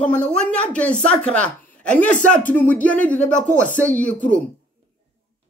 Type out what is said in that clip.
Kɔm no, wɔnya adwensakra, ɛnyɛ sɛ aturumudie no de no bɛkɔ ɔsɛyie kurom.